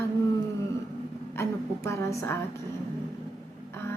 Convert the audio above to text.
Ang ano po para sa akin,